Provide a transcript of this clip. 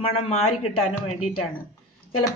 മണം മാറി കിട്ടാനും വേണ്ടിയിട്ടാണ്. ചിലപ്പോൾ.